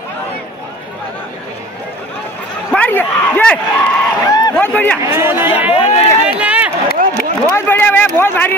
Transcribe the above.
मारिए ये, बहुत बढ़िया, बहुत बढ़िया, बहुत बढ़िया भैया, बहुत भारी।